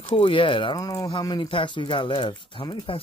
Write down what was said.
Cool yet. I don't know how many packs we got left. How many packs?